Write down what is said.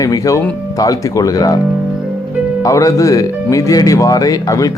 மிகவும் தாழ்த்தி கொள்கிறார். அவரது மிதியடி வாரை அவிழ்க்க.